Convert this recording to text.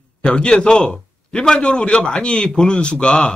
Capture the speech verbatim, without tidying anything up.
여기에서 일반적으로 우리가 많이 보는 수가